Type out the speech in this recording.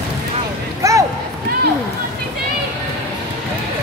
Go!